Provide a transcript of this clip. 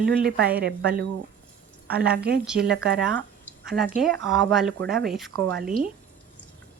వెల్లుల్లిపాయ రెబ్బలు, అలాగే జీలకర్ర, అలాగే ఆవాలు కూడా వేసుకోవాలి.